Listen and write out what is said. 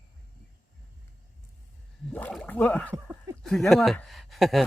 ถืกยังวะ